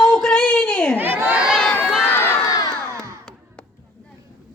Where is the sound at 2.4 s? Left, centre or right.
Left.